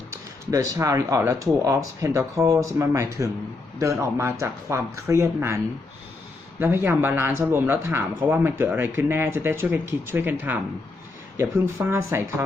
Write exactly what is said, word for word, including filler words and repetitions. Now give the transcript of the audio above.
The Chariot และ Two of Pentacles มันหมายถึงเดินออกมาจากความเครียดนั้น แล้วพยายาม balance อารมณ์แล้วถามเขาว่ามันเกิดอะไรขึ้นแน่จะได้ช่วยกันคิดช่วยกันทำอย่าเพิ่งฟาดใส่เขา